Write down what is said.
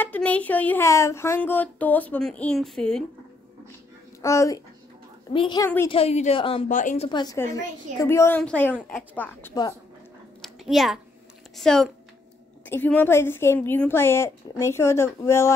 Have to make sure you have hunger, thirst from eating food. We can't really tell you the buttons to press because we only play on Xbox, but yeah. So if you want to play this game, you can play it. Make sure the real.